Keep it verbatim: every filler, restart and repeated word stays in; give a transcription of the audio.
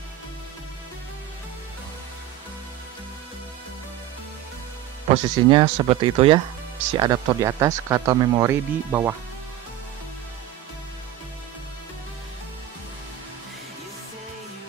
Posisinya seperti itu ya, si adaptor di atas, kartu memori di bawah.